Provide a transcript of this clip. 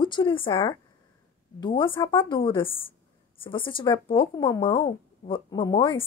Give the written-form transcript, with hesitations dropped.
Utilizar duas rapaduras. Se você tiver pouco mamões,